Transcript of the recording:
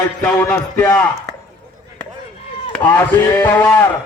चव नसत्या. अभि पवार.